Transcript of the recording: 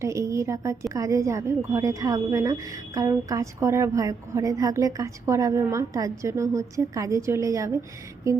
এগিয়ে রাখার কাজে যাবে, ঘরে থাকবে না, কারণ কাজ করার ভয়, ঘরে থাকলে কাজ করাবে মা, তার জন্য হচ্ছে কাজে চলে যাবে। কিন্তু।